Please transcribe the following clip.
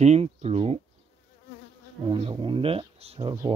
Simplu, unde să vă